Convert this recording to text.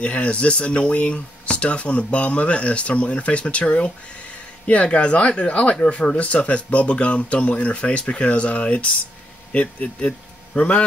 It has this annoying stuff on the bottom of it as thermal interface material. Yeah, guys, I like to refer to this stuff as bubblegum thermal interface because it reminds